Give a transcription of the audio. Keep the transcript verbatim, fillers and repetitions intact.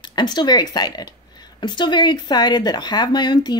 I'm still very excited. I'm still very excited that I'll have my own theme.